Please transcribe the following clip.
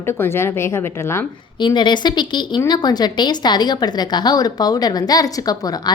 கொஞ்ச நேரம் வேக விட்டுறலாம். இந்த ரெசிபிக்கு இன்னும் கொஞ்சம் டேஸ்ட் அதிகப்படுத்துறதுக்காக ஒரு பவுடர் வந்து அரைச்சிக்க போகிறோம்.